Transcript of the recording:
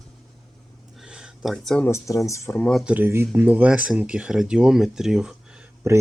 Так, це у нас трансформатори від новесеньких радіометрів.